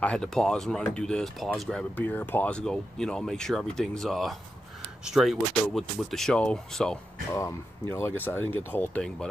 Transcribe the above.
I had to pause and run and do this, pause, grab a beer, pause and go, you know, make sure everything's straight with the show. So, you know, like I said, I didn't get the whole thing, but.